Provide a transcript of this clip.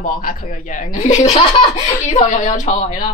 望下佢個樣啊，其實呢度又有坐位啦。